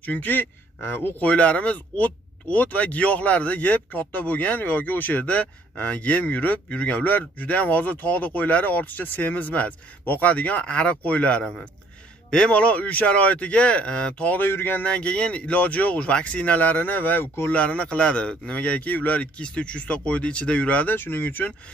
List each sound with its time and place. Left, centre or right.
0.0 s speech: left
1.2 s speech: left
14.5 s speech: left
14.8 s speech: left
17.6 s speech: left
20.9 s speech: left